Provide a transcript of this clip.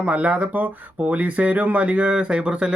അല്ലാതെ ഇപ്പോൾ പോലീസുകാരും അല്ലെങ്കിൽ സൈബർ സെല്ല്.